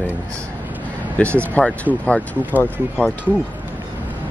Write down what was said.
Things. This is part two, part two, part two, part two.